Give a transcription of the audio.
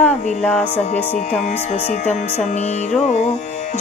विलासहसितं स्वसितं समीरो।